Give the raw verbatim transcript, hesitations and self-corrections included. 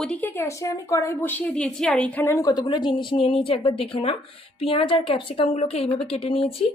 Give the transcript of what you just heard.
ওদিকে গ্যাসে আমি কড়াই বসিয়ে দিয়েছি, আর এইখানে আমি কতগুলো জিনিস নিয়ে নিয়েছি একবার দেখে নাও। পেঁয়াজ আর ক্যাপসিকামগুলোকে এইভাবে কেটে নিয়েছি।